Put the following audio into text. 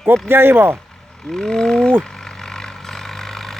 กบใหญ่บ่ อู้